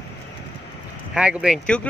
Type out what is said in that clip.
Hai cục đèn trước.